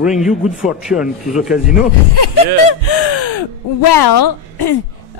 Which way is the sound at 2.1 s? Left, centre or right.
Left.